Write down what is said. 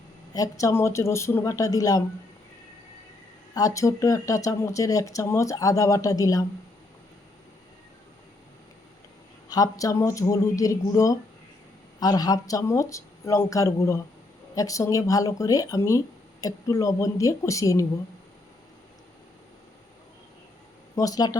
1 চামচ রসুন বাটা দিলাম আর ছোট্ট একটা চামচের 1 চামচ আদা বাটা দিলাম। হাফ চামচ হলুদের গুঁড়ো আর হাফ চামচ লঙ্কার গুঁড়ো একসঙ্গে ভালো করে আমি একটু লবণ দিয়ে কষিয়ে নিব। মশলাটা।